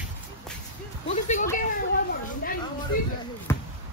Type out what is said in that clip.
We can go get her and help her. Daddy,